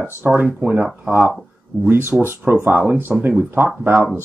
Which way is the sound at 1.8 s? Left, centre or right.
Right.